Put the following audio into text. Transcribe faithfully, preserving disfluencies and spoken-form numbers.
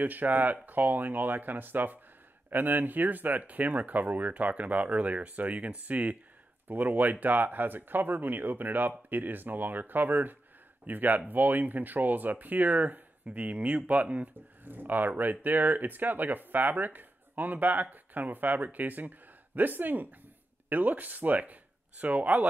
Chat, calling, all that kind of stuff. And then here's that camera cover we were talking about earlier. So you can see the little white dot has it covered. When you open it up, it is no longer covered. You've got volume controls up here, the mute button uh, right there. It's got like a fabric on the back, kind of a fabric casing. This thing, it looks slick. So I like